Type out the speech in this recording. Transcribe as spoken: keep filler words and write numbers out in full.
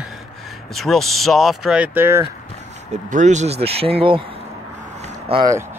It's real soft right there. It bruises the shingle. Uh,